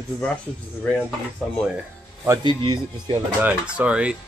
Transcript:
The brush is around here somewhere. I did use it just the other day. Sorry.